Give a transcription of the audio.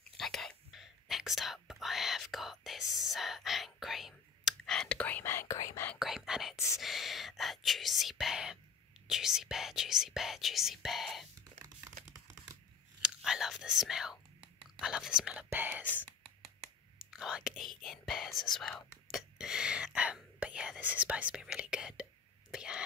Okay, next up I have got this uh, hand cream, hand cream, hand cream, hand cream, and it's a juicy pear, juicy pear, juicy pear, juicy pear. I love the smell. I love the smell of pears. I like eating pears as well. um, but yeah, this is supposed to be really good for your.